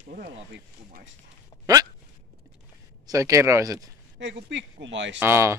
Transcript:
Todella pikkumaista. Sä kerroisit. Ei kun pikkumaista. Aa.